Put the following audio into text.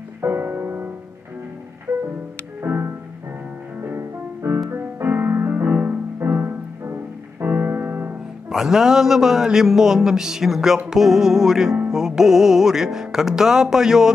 Бананово-лимонном Сингапуре в буре, когда поет.